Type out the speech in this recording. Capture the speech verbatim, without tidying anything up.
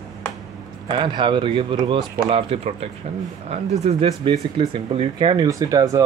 and have a reverse polarity protection. And this is just basically simple. You can use it as a